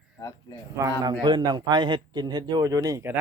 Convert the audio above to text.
ຄັກແລ້ວ ວາງດັງຟືນດັງໄຟ ເຮັດກິນເຮັດຢູ່ຢູ່ນີ້ກໍໄດ້.